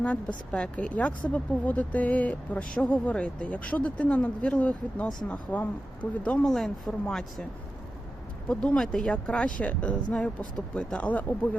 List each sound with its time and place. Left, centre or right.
0.5 s speech: centre
6.4 s speech: centre
8.4 s speech: centre